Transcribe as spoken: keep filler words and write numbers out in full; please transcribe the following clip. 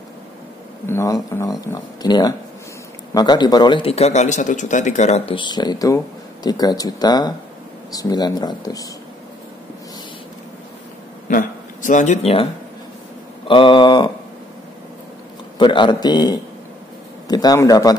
nol, nol, nol. Gini ya. Maka diperoleh tiga kali satu juta tiga ratus, yaitu tiga juta sembilan ratus. Nah, selanjutnya eh, berarti kita mendapatkan